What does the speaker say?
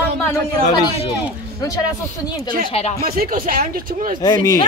Ma non c'era sotto niente, non c'era. Ma sai cos'è? A un certo punto Emi.